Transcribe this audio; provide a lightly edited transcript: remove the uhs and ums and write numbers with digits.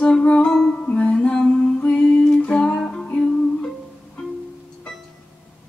Are wrong when I'm without you.